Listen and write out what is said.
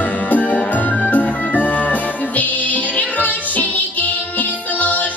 Верим, рученьки не сложим.